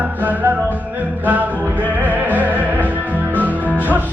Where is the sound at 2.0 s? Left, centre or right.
Right.